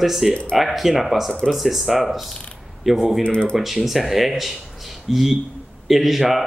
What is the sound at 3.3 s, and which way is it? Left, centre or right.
Speech, left.